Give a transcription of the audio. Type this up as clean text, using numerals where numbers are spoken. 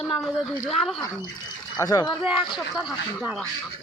নামে যে দুই দিন আরো থাকুন। আসো। এবার যে এক সপ্তাহ থাকুন দাঁড়া।